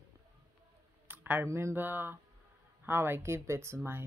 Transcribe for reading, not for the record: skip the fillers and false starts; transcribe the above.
I remember how I gave birth to my